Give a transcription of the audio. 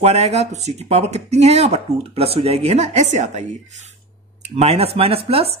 आएगा, तो सी की पावर कितनी है यहाँ पर 2, तो प्लस हो जाएगी, है ना, ऐसे आता है ये, minus minus plus.